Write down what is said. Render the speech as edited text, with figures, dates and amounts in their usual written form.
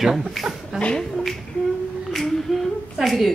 John. Thank you.